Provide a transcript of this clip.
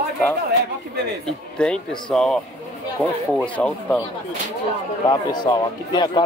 Tá? E tem, pessoal, ó, com força, ó o tanto. Tá, pessoal? Aqui tem a cara.